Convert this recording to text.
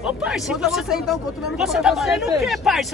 Ô, parça, conta você então, conta o nome. Você tá valendo o quê, parça?